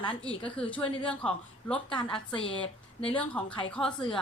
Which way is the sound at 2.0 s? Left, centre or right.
Centre.